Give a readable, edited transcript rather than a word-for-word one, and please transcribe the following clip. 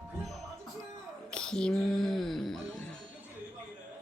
김.